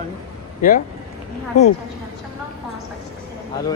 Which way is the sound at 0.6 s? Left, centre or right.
Left.